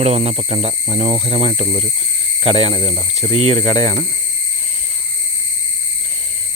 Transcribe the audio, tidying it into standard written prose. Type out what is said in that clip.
ഇവിടെ വന്നപ്പോൾ കണ്ട മനോഹരമായിട്ടുള്ളൊരു കടയാണിത് കണ്ടോ, ചെറിയൊരു കടയാണ്.